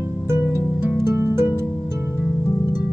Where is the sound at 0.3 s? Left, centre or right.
Right.